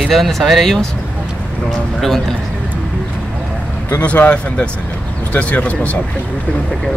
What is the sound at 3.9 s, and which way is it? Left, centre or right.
Speech, left.